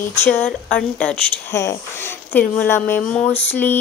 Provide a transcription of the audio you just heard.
Nature untouched है। तिरुमला में mostly.